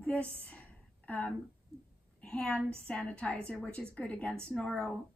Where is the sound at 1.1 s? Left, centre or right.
Left.